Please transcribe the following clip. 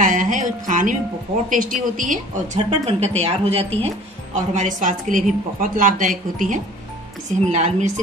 आया है और खाने में बहुत टेस्टी होती है और झटपट बनकर तैयार हो जाती है और हमारे स्वास्थ्य के लिए भी बहुत लाभदायक होती है। इसे हम लाल मिर्च से।